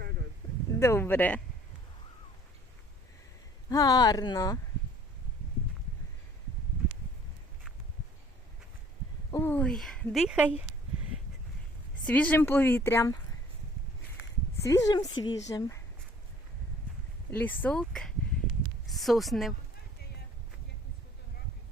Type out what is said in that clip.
Добре. Гарно. Ой, дихай свіжим повітрям. Свіжим, свіжим. Лісок, сосни.